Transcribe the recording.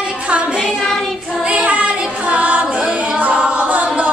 It coming, they had it coming all along.